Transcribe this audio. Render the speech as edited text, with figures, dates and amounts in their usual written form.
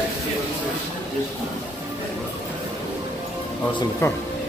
Oh, it's in the car.